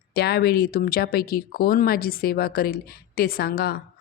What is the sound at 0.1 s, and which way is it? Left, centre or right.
A woman's voice, left.